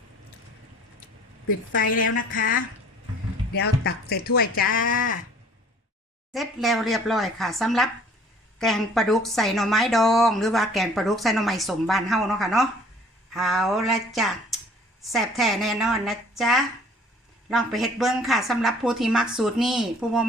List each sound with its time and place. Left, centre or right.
1.5 s speech: left
6.3 s a woman's voice: centre